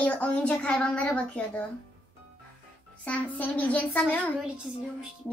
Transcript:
Oyuncak hayvanlara bakıyordu. Seni bileceğini sanmıyorum ama. Böyle çiziliyormuş gibi.